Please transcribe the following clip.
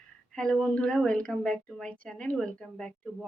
Hello বন্ধুরা, welcome back to my channel, welcome back to.